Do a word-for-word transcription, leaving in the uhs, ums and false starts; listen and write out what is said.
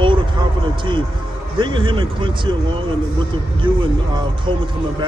Older, confident team. Bringing him and Quincy along, and with the, you and uh, Coleman coming back.